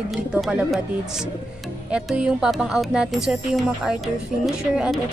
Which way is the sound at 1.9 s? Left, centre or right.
Centre.